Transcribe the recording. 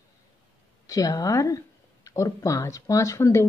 4 और 5, 5 फंदे।